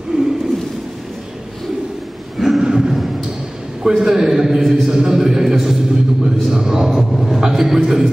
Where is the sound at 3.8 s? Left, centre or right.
Centre.